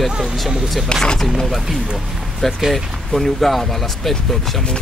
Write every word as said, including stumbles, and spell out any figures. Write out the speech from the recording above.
Diciamo così, abbastanza innovativo, perché coniugava l'aspetto, diciamo,